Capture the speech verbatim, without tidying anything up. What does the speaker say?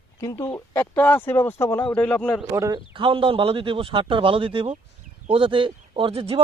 কিন্তু একটা আছে ব্যবস্থাপনা, ওটা হলো আপনার ওর খাওয়ান দাওয়ান ভালো দিতে হইব, সারটার ভালো দিতে হইব, ও যাতে ওর যে জীবন।